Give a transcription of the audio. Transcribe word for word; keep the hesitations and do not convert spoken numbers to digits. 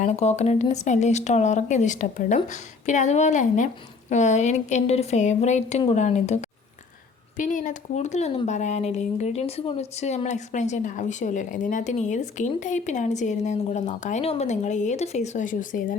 കോക്കനട്ടിന്റെ smell ഇഷ്ടമുള്ളവർക്ക് ഇത് ഇഷ്ടപ്പെടും. പിന്നെ അതുപോലെ തന്നെ എനിക്ക് എന്റെ ഒരു ഫേവറേറ്റും കൂടാണിത്. പിന്നെ ഇതിനകത്ത് കൂടുതലൊന്നും പറയാനില്ല. ഇൻഗ്രീഡിയൻസ് കുറിച്ച് നമ്മൾ എക്സ്പ്ലെയിൻ ചെയ്യേണ്ട ആവശ്യമില്ലല്ലോ. ഇതിനകത്ത് ഇനി ഏത് സ്കിൻ ടൈപ്പിനാണ് ചേരുന്നതെന്ന് കൂടെ നോക്കാം. അതിന് മുമ്പ് നിങ്ങൾ ഏത് face wash use ചെയ്താലും.